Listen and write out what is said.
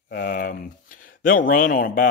They'll run on about